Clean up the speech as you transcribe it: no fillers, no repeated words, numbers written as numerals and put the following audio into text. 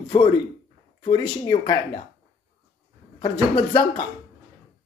فوري فوري شنو يوقع لها؟ خرجت من الزنقة.